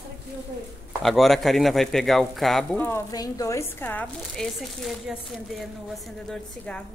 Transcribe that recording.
Agora a Karina vai pegar o cabo. Ó, vem dois cabos. Esse aqui é de acender no acendedor de cigarro.